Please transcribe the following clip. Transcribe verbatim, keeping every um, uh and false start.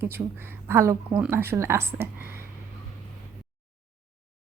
কিছু ভালো গুণ আসলে আছে।